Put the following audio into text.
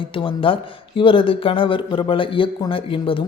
வந்தார். இவரது கணவர் பிரபல இயக்குனர் என்பதும்.